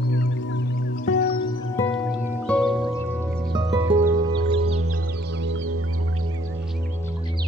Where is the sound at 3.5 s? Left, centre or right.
Centre.